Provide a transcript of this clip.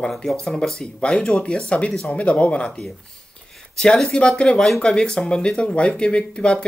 बनाती है। Option number C, वायु जो होती है सभी दिशाओं में दबाव बनाती है। 46 की बात करें, वायु का वेग संबंधित है, वायु के वेग की बात करें।